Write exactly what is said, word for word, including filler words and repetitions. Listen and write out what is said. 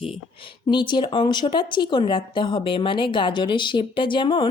নিচের অংশটা চিকন রাখতে হবে, মানে গাজরের শেপটা যেমন।